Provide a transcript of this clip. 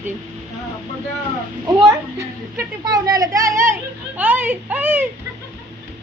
होय, किती पाहुणे आले ते. I, I, I, I.